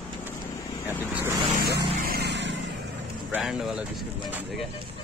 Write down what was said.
यहाँ चाहिँ बिस्कुट बनिन्छ, ब्रान्डवाला बिस्कुट बनिन्छ क्या।